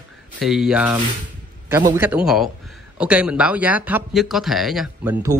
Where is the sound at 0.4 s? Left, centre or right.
Centre.